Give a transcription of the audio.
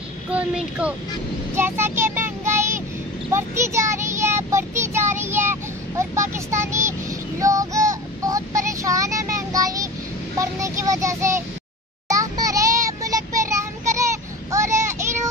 Government को। जैसा कि महंगाई बढ़ती जा रही है, बढ़ती जा रही है और पाकिस्तानी लोग बहुत परेशान हैं महंगाई बढ़ने की वजह से। हमारे मुल्क पे रहम करे और इन।